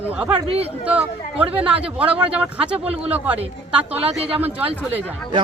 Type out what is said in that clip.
Overbridge তো করবে না, যে বড় বড় যেমন খাঁচা পোলগুলো করে তার তলা দিয়ে যেমন জল চলে যায়।